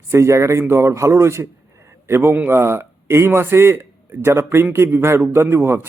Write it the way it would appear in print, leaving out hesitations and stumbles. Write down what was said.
সেই জায়গাটা কিন্তু আবার ভালো রয়েছে। এবং এই মাসে যারা প্রেমকে বিবাহের রূপদান দিব ভাবছে,